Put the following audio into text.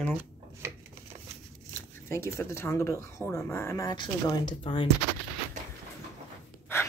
Thank you for the Tonga bill. Hold on, I'm actually going to find.